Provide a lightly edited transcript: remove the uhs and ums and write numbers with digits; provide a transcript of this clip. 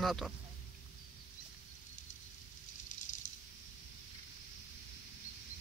НАТО.